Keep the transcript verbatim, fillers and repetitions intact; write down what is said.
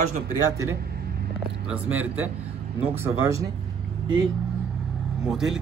Важно, приятели, размерите много са важни и моделите.